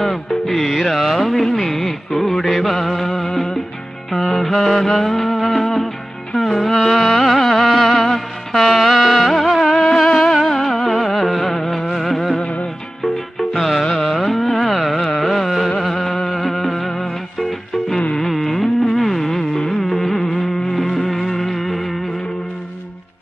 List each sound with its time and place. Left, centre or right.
0.0 s music: centre
12.4 s music: left
13.0 s music: centre
13.9 s carnatic music: centre
15.8 s music: centre
18.3 s carnatic music: centre
21.0 s a sound: centre